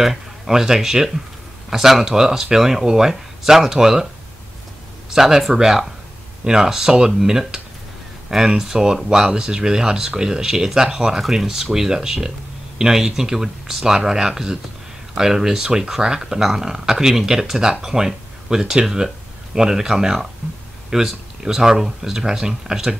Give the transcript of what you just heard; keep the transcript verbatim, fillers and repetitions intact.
I went to take a shit. I sat in the toilet. I was feeling it all the way. Sat in the toilet. Sat there for about, you know, a solid minute, and thought, wow, this is really hard to squeeze out the shit. It's that hot, I couldn't even squeeze out the shit. You know, you'd think it would slide right out because it's, I got a really sweaty crack, but no, no, no. I couldn't even get it to that point where the tip of it wanted to come out. It was, it was horrible. It was depressing. I just took